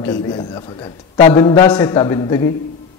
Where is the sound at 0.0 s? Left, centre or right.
Centre.